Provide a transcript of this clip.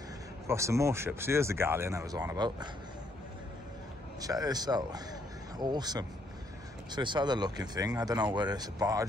Got some more ships. Here's the galleon I was on about. Check this out. Awesome. So this other looking thing, I don't know whether it's a barge.